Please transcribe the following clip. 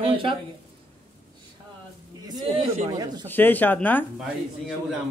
সেই স্বাদ না ভাই? সিঙ্গাপুরে।